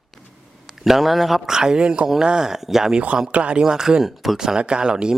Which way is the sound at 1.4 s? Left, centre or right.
Right.